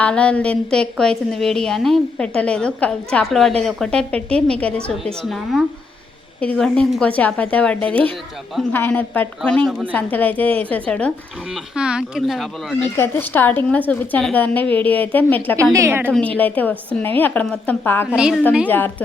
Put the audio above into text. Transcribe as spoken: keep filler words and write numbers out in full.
చాలా లెంత్ ఎక్కువ అవుతుంది వీడియో అని పెట్టలేదు. చేపలు పడ్డది ఒకటే పెట్టి మీకైతే చూపిస్తున్నాము. ఇదిగోండి, ఇంకో చేప అయితే పడ్డది. ఆయన పట్టుకొని సంతలో అయితే వేసేసాడు. కింద. మీకైతే స్టార్టింగ్లో చూపించాను కదండి వీడియో అయితే. మెట్ల కంటే మొత్తం నీళ్ళు అయితే వస్తున్నవి. అక్కడ మొత్తం పాకర మొత్తం జారుతుంది.